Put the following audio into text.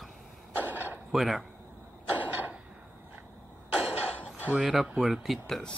Fuera. Fuera puertitas.